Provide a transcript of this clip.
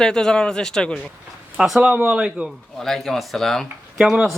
বিস্তারিত জানানোর চেষ্টা করি। আসসালামু আলাইকুম। ওয়ালাইকুম আসসালাম। কেমন আছেন?